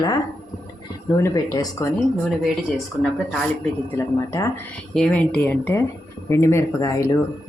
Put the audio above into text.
నూనె పెట్టేసుకొని నూనె వేడి చేసుకున్నప్పుడు తాలింపు గింజలు అనమాట. ఏమేంటి అంటే ఎండుమిరపకాయలు,